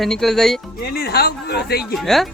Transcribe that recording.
નીકળી જાય. એની હાવ પૂરો થઈ ગયો. હે.